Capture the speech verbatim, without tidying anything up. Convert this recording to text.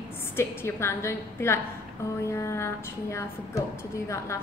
Stick to your plan. Don't be like, oh yeah, actually, yeah, I forgot to do that last.